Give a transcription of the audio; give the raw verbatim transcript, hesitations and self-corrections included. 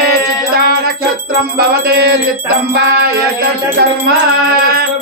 చిత్తా నక్షత్రం భవతే చిత్తం వా ఏతత్ కర్మ.